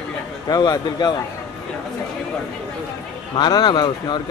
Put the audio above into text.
क्या हुआ आदिल, क्या हुआ? मारा ना भाई उसने और।